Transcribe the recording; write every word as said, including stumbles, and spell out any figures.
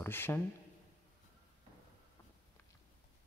Solution.